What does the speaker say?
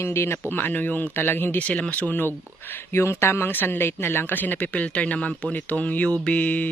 Hindi na po maano yung talagang hindi sila masunog. Yung tamang sunlight na lang kasi napipilter naman po nitong UV.